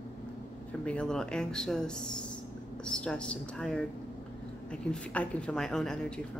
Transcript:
From being a little anxious, stressed, and tired. I can feel my own energy from.